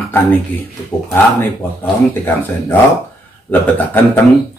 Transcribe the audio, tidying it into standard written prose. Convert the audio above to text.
Makan niki dibuka nih, potong 3 sendok, lebetaken teng.